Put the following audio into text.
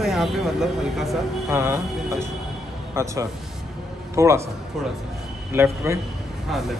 यहाँ पे मतलब हल्का सा। हाँ, अच्छा, थोड़ा सा। थोड़ा सा। लेफ्ट में? हाँ, लेफ्ट।